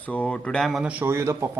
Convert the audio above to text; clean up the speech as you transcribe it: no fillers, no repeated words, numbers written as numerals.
So today I'm going to show you the performance.